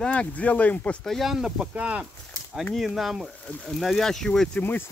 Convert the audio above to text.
Так делаем постоянно, пока они нам навязчиво эти мысли.